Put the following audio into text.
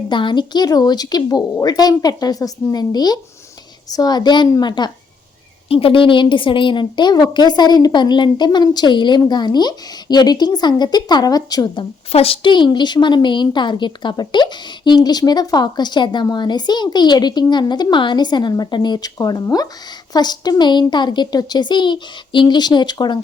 దానికి రోజుకి బోల్డ్ టైం పెట్టాల్సి వస్తుందండి. సో అదే అనమాట. ఇంకా నేను ఏం డిసైడ్ అయ్యానంటే ఒకేసారి ఇన్ని పనులు అంటే మనం చేయలేము, కానీ ఎడిటింగ్ సంగతి తర్వాత చూద్దాం. ఫస్ట్ ఇంగ్లీష్ మన మెయిన్ టార్గెట్ కాబట్టి ఇంగ్లీష్ మీద ఫోకస్ చేద్దాము అనేసి ఇంకా ఎడిటింగ్ అన్నది మానేశాను అనమాట నేర్చుకోవడము. First main target వచ్చేసి ఇంగ్లీష్ నేర్చుకోవడం.